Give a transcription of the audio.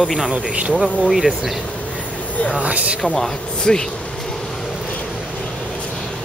日なので人が多いですね。しかも暑い。